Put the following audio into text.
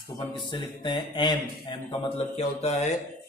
इसको अपन किससे लिखते हैं? एम। एम का मतलब क्या होता है?